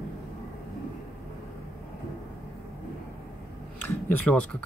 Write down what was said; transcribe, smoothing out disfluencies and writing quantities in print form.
Если у вас